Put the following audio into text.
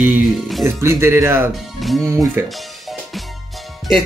Y Splinter era muy feo.